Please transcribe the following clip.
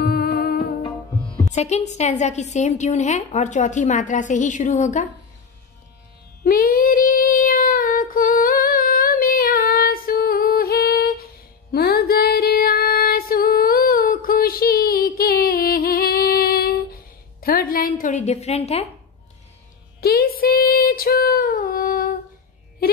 Second stanza की same tune है और चौथी मात्रा से ही शुरू होगा। मेरी आंखों में आंसू है मगर आंसू खुशी के हैं। थर्ड लाइन थोड़ी डिफरेंट है। किसे छोड़।